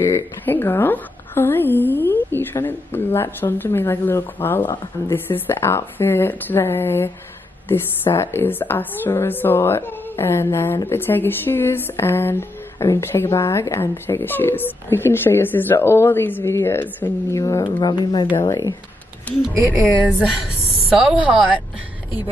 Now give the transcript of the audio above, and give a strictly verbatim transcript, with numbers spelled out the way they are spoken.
Hey girl. Hi. You trying to latch onto me like a little koala. This is the outfit today. This set is Astra Resort, and then Bottega shoes, and I mean Bottega bag and Bottega shoes. You can show your sister all these videos when you were rubbing my belly. It is so hot.